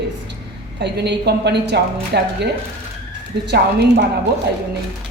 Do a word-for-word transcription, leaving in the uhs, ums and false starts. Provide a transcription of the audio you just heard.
Test. তাই জন্য এই কোম্পানির চাউমিনটা আজকে একটু চাউমিন বানাবো, তাই জন্য এই।